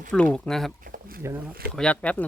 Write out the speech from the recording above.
ปลูกนะครับ เดี๋ยวนะครับขออนุญาตแป๊บนึง